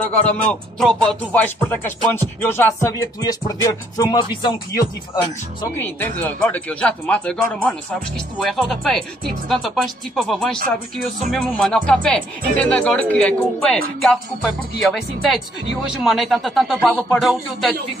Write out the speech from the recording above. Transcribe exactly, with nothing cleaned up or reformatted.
Agora, meu tropa, tu vais perder com as punches. Eu já sabia que tu ias perder, foi uma visão que eu tive antes. Só que entende agora que eu já te mato agora, mano. Sabes que isto é rodapé, tipo tanta punch, tipo avalanche. Sabes que eu sou mesmo mano L K P. Entende agora que é com o pé, carro com o pé porque ele é sem teto. E hoje, mano, é tanta, tanta bala para o teu teto. Fico